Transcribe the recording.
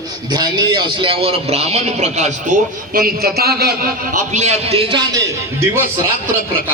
ध्यानी असल्यावर ब्राह्मण प्रकाशतो, पण तथागत आपल्या तेजाने दिवस रात्र प्रकाश.